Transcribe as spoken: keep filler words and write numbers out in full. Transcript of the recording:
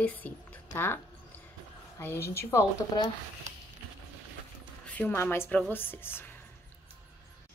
Tecido, tá? Aí a gente volta pra filmar mais pra vocês.